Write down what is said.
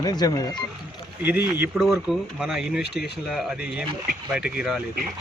నిజమే. ఇది ఇప్పటి వరకు మన ఇన్వెస్టిగేషన్లో అది ఏం బయటకి రాలేదు.